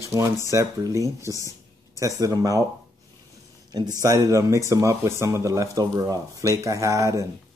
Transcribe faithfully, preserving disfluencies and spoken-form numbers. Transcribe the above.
One separately, just tested them out and decided to mix them up with some of the leftover uh, flake I had and.